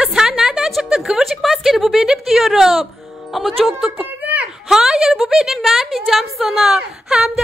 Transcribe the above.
Sen nereden çıktın? Kıvırcık maskeli, bu benim diyorum. Ama çok da... Hayır, bu benim, vermeyeceğim sana. Hem de